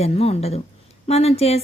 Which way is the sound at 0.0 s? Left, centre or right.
Left.